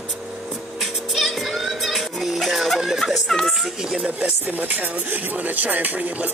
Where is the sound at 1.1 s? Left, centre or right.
Centre.